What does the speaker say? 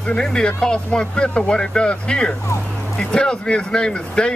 In India costs 1/5 of what it does here. He tells me his name is David.